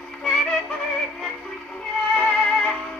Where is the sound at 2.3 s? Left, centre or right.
Centre.